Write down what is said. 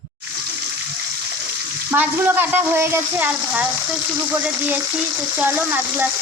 মাছগুলো কাটা হয়ে গেছে আর ভাজতে শুরু করে দিয়েছি। তো চলো মাছগুলো।